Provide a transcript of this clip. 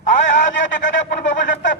आज या ठिकाणी आपण बघू शकता.